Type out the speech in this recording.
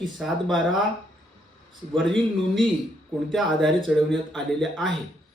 की 7/12 वरील नोंदी कोणत्या आधारे चढवण्यात आलेल्या आहे.